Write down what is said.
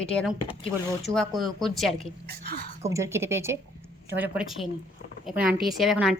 পেটে একদম কী বলবো চুহা কুদছে আর কি, খুব জোর খেতে পেয়েছে, ঝপঝপ করে খেয়ে নিই। এখন আন্টি এসে যাবে, এখন আন্টি।